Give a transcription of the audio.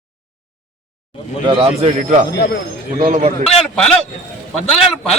రామ్సైడ్ ఇట్రా ఫోటోలు పడుతుంది. 14 రూపాయలు, 14 రూపాయలు.